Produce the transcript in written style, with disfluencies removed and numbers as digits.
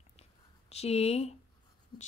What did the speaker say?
G,